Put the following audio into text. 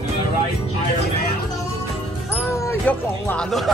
Right, Iron Man. ยกของหวานด้วย